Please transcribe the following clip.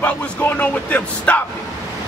About what's going on with them. Stop it.